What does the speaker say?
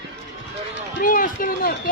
Друга сторона.